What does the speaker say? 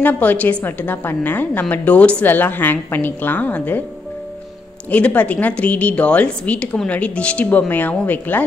சின்ன பர்ச்சேஸ் மட்டும்தான் பண்ணேன். நம்ம டோர்ஸ்லலாம் ஹேங் பண்ணிக்கலாம். அது இது பார்த்திங்கன்னா 3D dolls. வீட்டுக்கு முன்னாடி திஷ்டி பொம்மையாகவும் வைக்கலாம்.